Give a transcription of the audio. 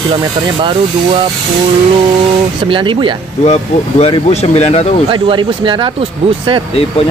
Kilometernya baru 29.000 ya? 2.900. Oh, 2.900, buset. Tipenya.